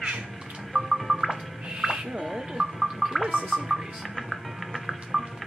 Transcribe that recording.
Should... Okay, what is this increase?